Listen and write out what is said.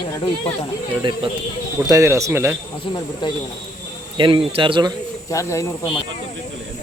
2.20 ಅಣ್ಣ. 2.20. ಬಿಡ್ತಾ ಇದ್ದೀರಾ ಹಸು ಮೇಲೆ? ಹಸು ಮೇಲೆ ಬಿಡ್ತಾ ಇದೀವಿ ಅಣ್ಣ. ಏನು ಚಾರ್ಜ್ ಅಣ್ಣ? ಚಾರ್ಜ್ 500 ರೂಪಾಯಿ ಮಾಡಿ.